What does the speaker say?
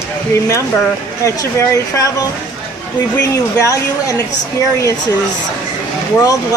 Remember, at Chaverria Travel, we bring you value and experiences worldwide.